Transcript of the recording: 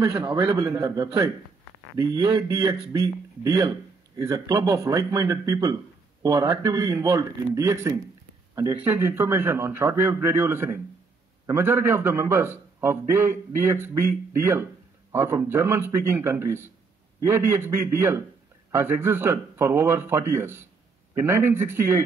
Information available in their website, the ADXB-DL is a club of like-minded people who are actively involved in DXing and exchange information on shortwave radio listening. The majority of the members of ADXB-DL are from German-speaking countries. ADXB-DL has existed for over 40 years. In 1968,